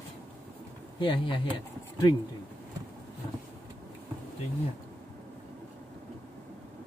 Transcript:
Here, here, here. Drink, drink. Drink here.